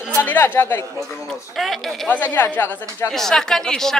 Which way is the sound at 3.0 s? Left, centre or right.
Centre.